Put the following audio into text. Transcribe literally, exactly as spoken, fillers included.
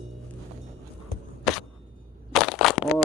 Oh.